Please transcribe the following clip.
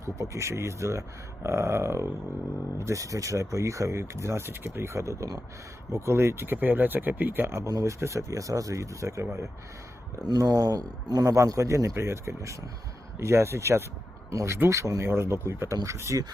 Поки що їздили. В 10 вечора я поїхав і к 12 тільки приїхав додому. Бо коли тільки появляється копійка або новий список, я одразу їду, закриваю. Но Монобанку отдельный привет, конечно. Я сейчас, ну, жду, що вони його розблокують, тому що всі.